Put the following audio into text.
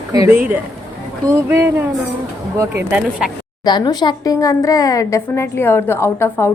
Kubera. Kubera. Okay, Dhanush acting. Dhanush acting ಅಂದರೆ definitely ಅವ್ರದ್ದು out of out.